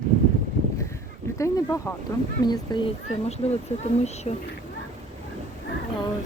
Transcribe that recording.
Людей небагато, мені здається. Можливо, це тому, що